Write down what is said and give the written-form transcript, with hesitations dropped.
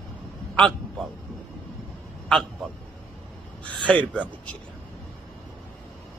Aqbal, aqbal, khayr baa ku jira.